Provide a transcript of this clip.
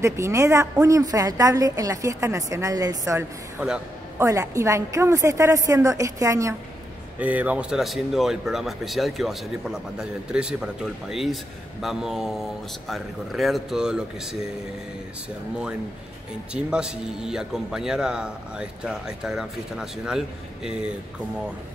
De Pineda, un infaltable en la Fiesta Nacional del Sol. Hola. Hola, Iván, ¿qué vamos a estar haciendo este año? Vamos a estar haciendo el programa especial que va a salir por la pantalla del 13 para todo el país. Vamos a recorrer todo lo que se armó en Chimbas y acompañar a esta gran fiesta nacional como